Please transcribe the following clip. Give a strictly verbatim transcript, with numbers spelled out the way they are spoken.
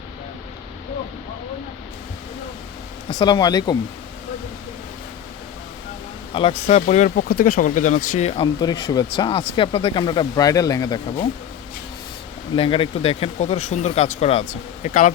আসসালামু আলাইকুম। আল-আকসা পরিবারের পক্ষ থেকে সকলকে জানাচ্ছি আন্তরিক শুভেচ্ছা। আজকে আপনাদেরকে আমরা একটা ব্রাইডাল লেহেঙ্গা দেখাবো। লেহেঙ্গাটা একটু দেখেন কতটা সুন্দর কাজ করা আছে। এই কালার।